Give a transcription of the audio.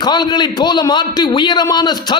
கால்களைப் போல மாற்றி உயரமான.